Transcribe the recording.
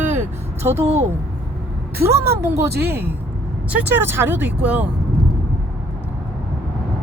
저도 들어만 본 거지 실제로 자료도 있고요.